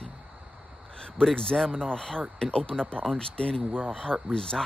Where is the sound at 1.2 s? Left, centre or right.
Centre.